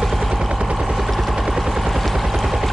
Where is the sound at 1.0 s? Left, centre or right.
Centre.